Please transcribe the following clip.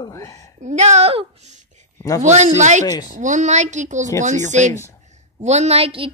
No. One like equals one save. One like equals.